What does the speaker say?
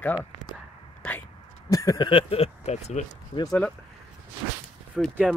D'accord? Bye! T'as tu veux? Je vais ça là. Feu de camp.